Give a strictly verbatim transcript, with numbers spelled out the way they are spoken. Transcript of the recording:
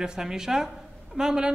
گرفته می‌شه معمولا.